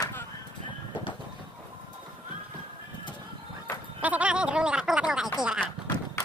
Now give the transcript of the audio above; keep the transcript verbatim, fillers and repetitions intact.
Nah, sing kena sing jero nek karek tapi kok iki karek.